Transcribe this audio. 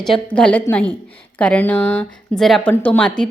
त्याच्यात घालत नाही, कारण जर आपण तो मातीत.